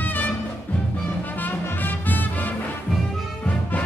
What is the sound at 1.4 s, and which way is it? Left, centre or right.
Music, left.